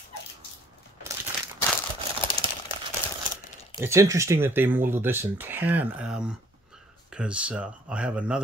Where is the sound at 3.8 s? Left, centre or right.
Centre.